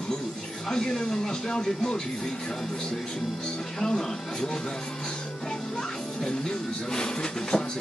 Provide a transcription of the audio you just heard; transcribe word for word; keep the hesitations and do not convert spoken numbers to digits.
Mood. I get in a nostalgic mood. T V conversations. Count on it. Throwbacks. That's right. And news on your favorite classic.